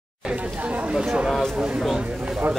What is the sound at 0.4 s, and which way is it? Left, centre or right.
Speech, right.